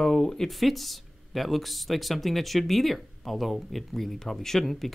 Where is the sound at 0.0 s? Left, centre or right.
Centre.